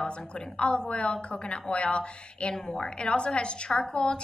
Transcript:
Including olive oil, coconut oil, and more. It also has charcoal,